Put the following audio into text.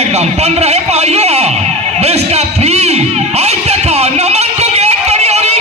एकदम 15 है पाइयो best of 3। आज देखा नमन को गेट बनी और।